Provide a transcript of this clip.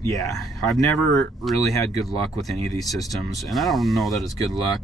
Yeah, I've never really had good luck with any of these systems, and I don't know that it's good luck.